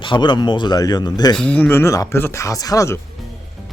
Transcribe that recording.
밥을 안 먹어서 난리였는데 구우면은 앞에서 다 사라져.